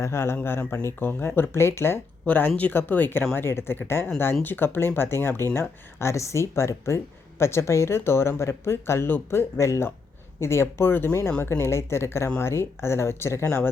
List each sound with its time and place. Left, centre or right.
0.0 s speech: left
2.2 s speech: centre; by 13.6 s left